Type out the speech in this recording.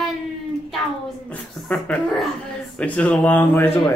10,000 subscribers. Which is a long ways away.